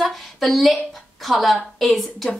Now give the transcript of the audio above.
The lip colour is divine.